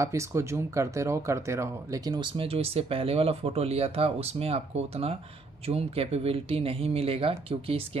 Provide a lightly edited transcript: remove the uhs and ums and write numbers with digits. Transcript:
आप इसको जूम करते रहो करते रहो, लेकिन उसमें जो इससे पहले वाला फ़ोटो लिया था उसमें आपको उतना जूम कैपेबिलिटी नहीं मिलेगा, क्योंकि इसके